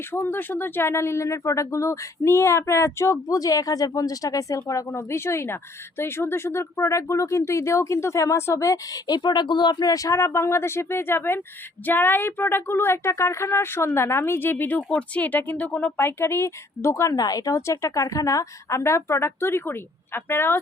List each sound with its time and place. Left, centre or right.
0.1 s speech: left
4.9 s speech: left
9.9 s speech: left
14.8 s speech: centre
16.0 s speech: left